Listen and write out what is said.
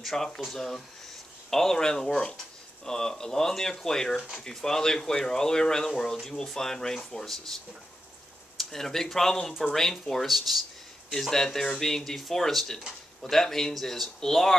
Tropical zone all around the world. Along the equator, if you follow the equator all the way around the world, you will find rainforests. And a big problem for rainforests is that they are being deforested. What that means is large